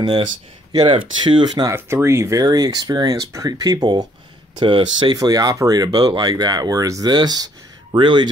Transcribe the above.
This, you got to have two, if not three, very experienced people to safely operate a boat like that. Whereas this really